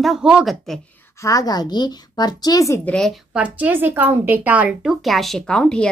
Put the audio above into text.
ಹೋಗುತ್ತೆ. ಹಾಗಾಗಿ ಪರ್ಚೇಸ್ ಇದ್ದರೆ purchase account debtor to cash account. Here.